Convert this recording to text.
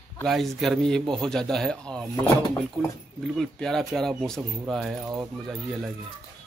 Guys गर्मी बहुत ज़्यादा है और मौसम बिल्कुल बिल्कुल प्यारा प्यारा मौसम हो रहा है और मज़ा ही अलग है।